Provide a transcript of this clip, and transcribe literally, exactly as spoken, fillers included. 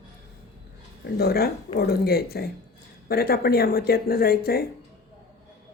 दोरा ओढून घ्यायचा आहे. परत आपण या मोत्यातनं जायचं आहे.